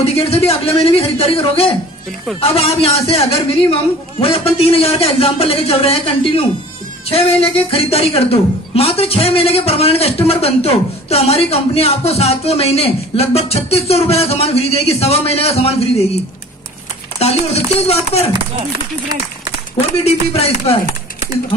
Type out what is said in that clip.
Modi care से भी अगले महीने भी खरीदारी करोगे। बिल्कुल। अब आप यहाँ से अगर मिनिमम वही अपन 3000 का एग्जाम्पल लेके चल रहे हैं, कंटिन्यू 6 महीने के खरीदारी कर दो, मात्र 6 महीने के परमानेंट कस्टमर बनते हो तो हमारी कंपनी आपको 7वें महीने लगभग 3600 रुपए का सामान फ्री देगी, 1.25 महीने का सामान फ्री देगी। ताली हो सकती है इस बात पर, वो भी डीपी प्राइस पर।